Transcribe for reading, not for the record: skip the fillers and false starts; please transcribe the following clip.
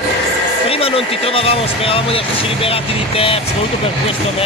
Prima non ti trovavamo, speravamo di esserci liberati di te, soprattutto per questo match.